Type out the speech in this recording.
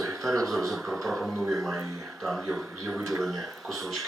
Гектарів пропонуємо, і там є виділені кусочки.